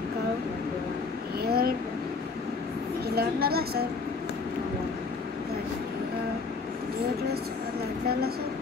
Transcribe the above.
Come here, you learn a lesson. You learn a lesson.